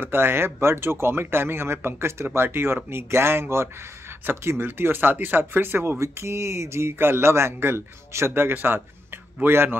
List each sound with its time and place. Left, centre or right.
0.0 s speech: right